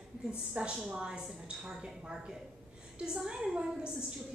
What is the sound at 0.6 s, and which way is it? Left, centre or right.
A woman's voice, right.